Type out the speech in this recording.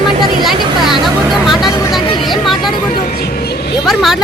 ఏమంటారు? ఇలాంటి అనకూడదు, మాట్లాడకూడదు అంటే ఏం మాట్లాడకూడదు? ఎవరు మాట్లాడ.